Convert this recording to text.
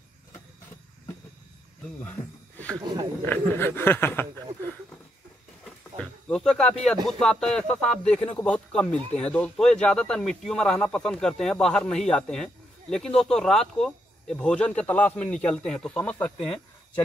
दोस्तों काफी अद्भुत सांप था, ऐसा सांप देखने को बहुत कम मिलते हैं। दोस्तों ये ज्यादातर मिट्टियों में रहना पसंद करते हैं, बाहर नहीं आते हैं। लेकिन दोस्तों रात को ये भोजन के तलाश में निकलते हैं, तो समझ सकते हैं।